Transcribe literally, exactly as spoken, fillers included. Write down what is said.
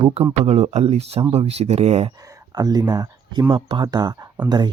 ಭೂಕಂಪಗಳು ಅಲ್ಲಿ ಸಂಭವಿಸಿದರೆ ಅಲ್ಲಿನ ಹಿಮಪಾತ ಅಂದರೆ.